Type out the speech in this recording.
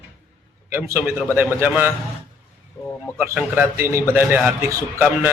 કેમ છો મિત્રો, બધા મજામાં? તો મકર સંક્રાંતિની બધાને હાર્દિક શુભકામના.